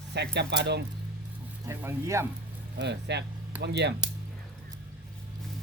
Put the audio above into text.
แซกจำปาดง แซกบางเยี่ยม เออแซกวังเยี่ยม.